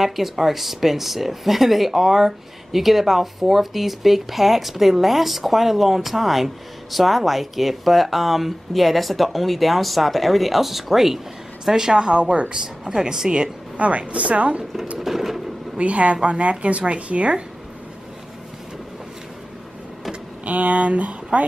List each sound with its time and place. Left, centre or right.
0.0 s speech: centre; by 12.2 s right
12.2 s speech: right
12.5 s speech: right
13.7 s speech: right
15.0 s drawer open or close: centre
15.8 s speech: right
20.4 s speech: right